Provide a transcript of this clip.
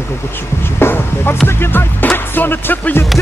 Nigga, what you want, nigga? I'm sticking ice picks on the tip of your dick.